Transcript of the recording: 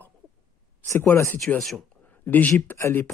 C'est quoi la situation? L'Égypte, elle est